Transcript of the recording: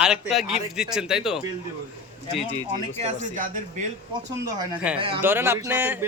আরেকটা গিফট দিচ্ছেন, তাই তো? বেল দেব। জি, জি, অনেকে আছে যাদের বেল পছন্দ হয় না। হ্যাঁ, ধরেন আপনি।